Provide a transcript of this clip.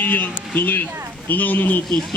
Коли Полонину.